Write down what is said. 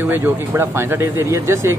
हुए, जो कि एक बड़ा फाइनल डेज area, जैसे एक।